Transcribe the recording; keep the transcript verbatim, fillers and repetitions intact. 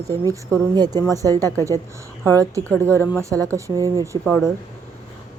Mix करून घ्यायचे, मसाले टाकायचे आहेत, हळद, तिखट, गरम मसाला, काश्मीरी मिरची पावडर.